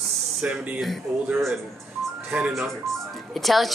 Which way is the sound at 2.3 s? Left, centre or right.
Centre.